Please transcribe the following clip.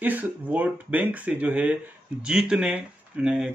इस vote bank से जो है जीतने।